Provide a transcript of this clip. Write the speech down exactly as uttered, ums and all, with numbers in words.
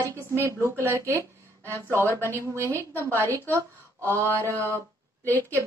इसमें blue colour के flower बने हुए हैं एकदम बारीक, और प्लेट के।